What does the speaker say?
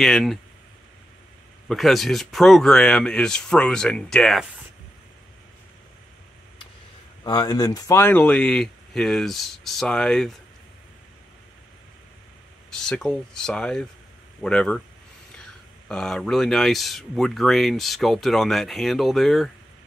Because his program is Frozen Death. And then finally, his scythe, sickle, scythe, whatever. Really nice wood grain sculpted on that handle there.